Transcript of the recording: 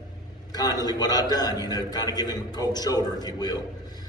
kindly what I've done, you know, kind of give him a cold shoulder, if you will.